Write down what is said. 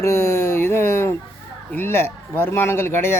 ஒரு இதுவும் இல்லை, வருமானங்கள் கிடையாது.